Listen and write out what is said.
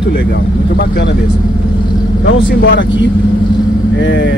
Legal, muito bacana mesmo. Então vamos embora aqui.